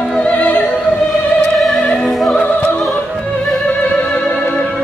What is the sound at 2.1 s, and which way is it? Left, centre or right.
Opera, centre.